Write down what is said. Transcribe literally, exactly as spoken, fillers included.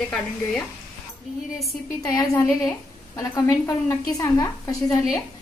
काढून घेऊया. आपली ही रेसिपी तयार झालेली आहे. मला कमेंट करून नक्की सांगा कशी झाली आहे.